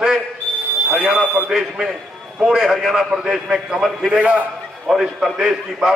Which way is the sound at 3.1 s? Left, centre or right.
Centre.